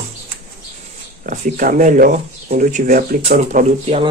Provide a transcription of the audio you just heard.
Para ficar melhor quando eu estiver aplicando o produto e ela.